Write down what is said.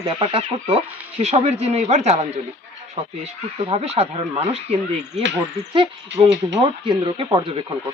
ব্যাপার কাজ করতো, সেসবের জন্য এবার জলাঞ্জলি। স্বতঃস্ফূর্তভাবে সাধারণ মানুষ কেন্দ্রে গিয়ে ভোট দিচ্ছে এবং ভোট কেন্দ্রকে পর্যবেক্ষণ করছে।